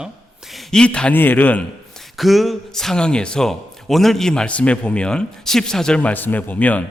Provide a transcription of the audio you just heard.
이 다니엘은 그 상황에서 오늘 이 말씀에 보면 14절 말씀에 보면